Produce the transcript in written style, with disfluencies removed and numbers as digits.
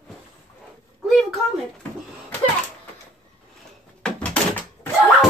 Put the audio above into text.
Leave a comment.